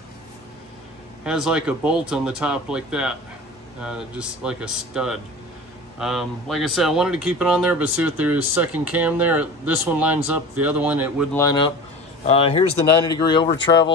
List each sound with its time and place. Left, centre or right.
1.2 s speech: centre
11.3 s speech: centre
13.6 s speech: left